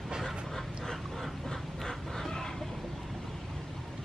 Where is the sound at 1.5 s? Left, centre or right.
Centre.